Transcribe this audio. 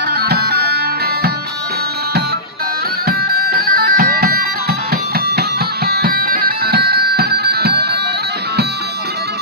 (no speech)